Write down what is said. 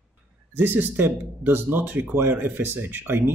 This step does not require FSH.